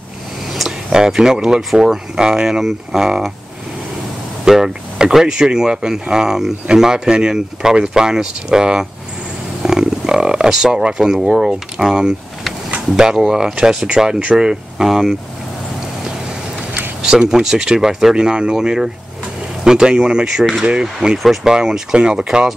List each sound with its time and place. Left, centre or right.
0.5 s speech: centre
4.5 s speech: centre
17.0 s speech: centre